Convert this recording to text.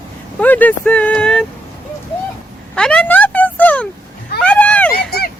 Buradasın. Aren, ne yapıyorsun? Aren!